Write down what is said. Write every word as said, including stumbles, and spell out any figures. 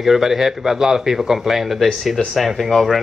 Everybody happy, but a lot of people complain that they see the same thing over and